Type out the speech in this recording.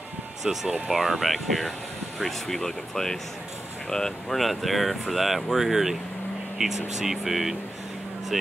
It's this little bar back here. Pretty sweet looking place. But we're not there for that. We're here to eat some seafood.